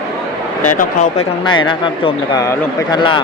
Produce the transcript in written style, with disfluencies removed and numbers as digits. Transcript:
แต่ต้องเข้าไปข้างในนะท่านผู้ชมแล้วก็ลงไปชั้นล่าง